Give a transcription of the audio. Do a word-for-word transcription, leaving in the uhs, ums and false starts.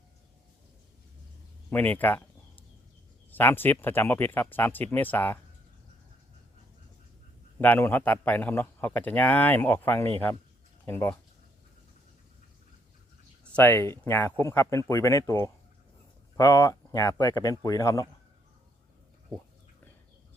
มื้อนี้กะ สามสิบถ้าจำไม่ผิดครับสามสิบเมษา ด้านนู้นเขาตัดไปนะครับเนาะเขาก็จะย้ายมาออกฝั่งนี้ครับ เห็นบ่ ใส่หญ้าคุ้มครับเป็นปุ๋ยไปในตัว เพราะหญ้าเปื่อยก็เป็นปุ๋ยนะครับเนาะ